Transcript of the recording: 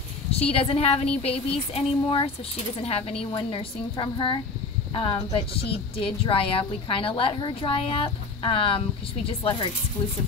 She doesn't have any babies anymore, so she doesn't have anyone nursing from her. But she did dry up. We kind of let her dry up because we just let her exclusively.